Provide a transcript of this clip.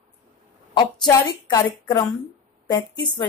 औपचारिक कार्यक्रम 35 वर्ष।